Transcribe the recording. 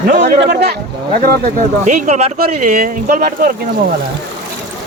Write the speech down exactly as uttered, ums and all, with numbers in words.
నువ్వు ఇటు పట్టుకో. ఇంకోళ్ళు పట్టుకోరు, ఇది ఇంకోళ్ళు పట్టుకోరు, కింద పోవాలా.